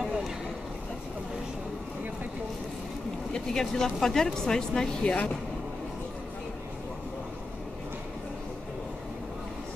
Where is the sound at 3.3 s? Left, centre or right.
Centre.